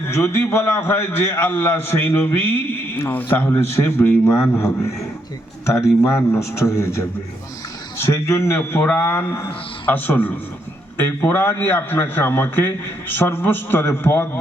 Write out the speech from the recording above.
যদি বলা হয় যে আল্লাহ সেই নবী, তাহলে সে বেঈমান হবে, তার ঈমান নষ্ট হয়ে যাবে। সেই জন্য কোরআন আসল। এই কোরআনই আপনাকে আমাকে সর্বস্তরে পথ।